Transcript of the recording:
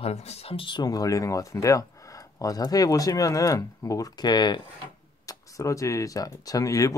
한 30초 정도 걸리는 것 같은데요. 자세히 보시면은 뭐 그렇게 쓰러지지, 저는 일부러.